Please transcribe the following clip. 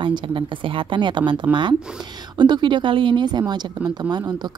Panjang dan kesehatan ya teman-teman. Untuk video kali ini saya mau ajak teman-teman untuk